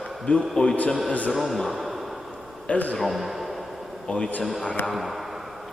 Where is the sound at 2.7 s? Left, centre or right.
Left.